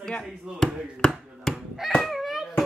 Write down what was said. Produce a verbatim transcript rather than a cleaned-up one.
Yeah. He's a little bit bigger.